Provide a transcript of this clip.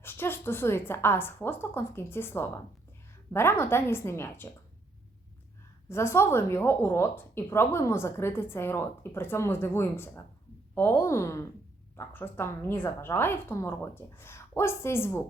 Що ж стосується А з хвостиком в кінці слова. Беремо тенісний м'ячик, засовуємо його у рот і пробуємо закрити цей рот. І при цьому здивуємося так. Оум, так, щось там мені заважає в тому роті. Ось цей звук.